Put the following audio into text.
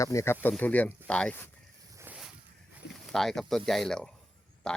ครับนี่ครับต้นทุเรียนตาย ตายครับต้นใหญ่แล้ว ตาย